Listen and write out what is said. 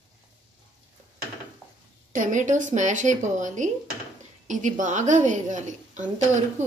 Tomato smash అయిపోవాలి, ఇది బాగా వేగాలి అంతవరకు.